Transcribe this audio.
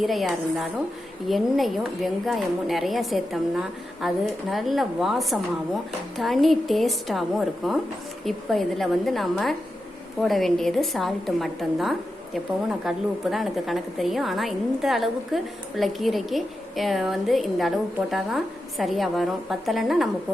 கீரையாக இருந்தாலும் எண்ணெயும் வெங்காயமும் நிறையா சேர்த்தோம்னா அது நல்ல வாசமாகவும் தனி டேஸ்ட்டாகவும் இருக்கும். இப்போ இதில் வந்து நம்ம போட வேண்டியது சால்ட்டு மட்டும்தான். எப்போவும் நான் கல் உப்பு தான் எனக்கு கணக்கு தெரியும். ஆனால் இந்த அளவுக்கு உள்ள கீரைக்கு வந்து இந்த அளவு போட்டால் தான் சரியாக வரும். பத்தலைன்னா நம்ம.